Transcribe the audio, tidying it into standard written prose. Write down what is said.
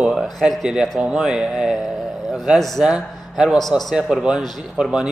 xelkê lêqewmayê Xezze, her wesa sê qurbanî.